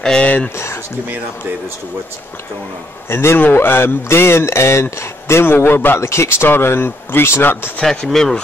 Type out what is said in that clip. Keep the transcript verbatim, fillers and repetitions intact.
And Just give me an update as to what's going on. And then we'll um, then and then we'll worry about the Kickstarter and reaching out to taxi members.